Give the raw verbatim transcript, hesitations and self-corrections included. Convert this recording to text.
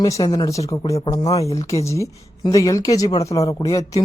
சேர்ந்து நடிச்சிருக்கக்கூடிய படம் தான் எல்கேஜி. இந்த எல்கேஜி படத்தில் வரக்கூடிய.